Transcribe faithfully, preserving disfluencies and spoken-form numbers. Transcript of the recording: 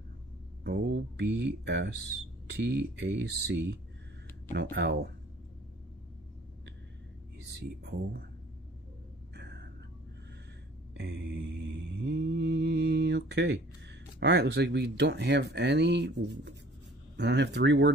O B S T A C, no L. E C O N A. Okay. All right, looks like we don't have any. I don't have three words.